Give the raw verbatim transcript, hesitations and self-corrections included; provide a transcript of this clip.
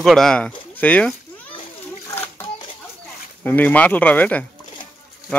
కూడా చెయ్యు, నీకు మాటలు రావేట.